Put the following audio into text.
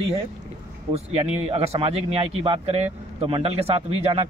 है। उस यानी अगर सामाजिक न्याय की बात करें तो मंडल के साथ भी जाना।